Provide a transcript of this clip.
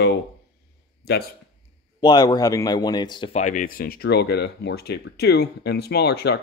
So that's why we're having my 1/8 to 5/8 inch drill get a Morse taper 2 and the smaller chuck.